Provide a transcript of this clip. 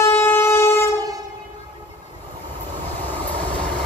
(no speech)